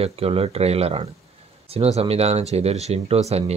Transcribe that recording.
ഒക്കെയുള്ള ട്രെയിലറാണ്. സിനിമ സംവിധാനം ചെയ്തത് ഷിന്റോ സണ്ണി.